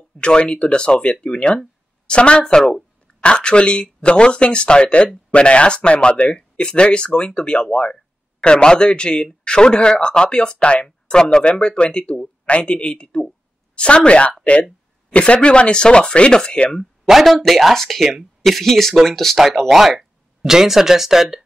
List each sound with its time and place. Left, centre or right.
0.2 s a woman's voice: centre
17.1 s speech: centre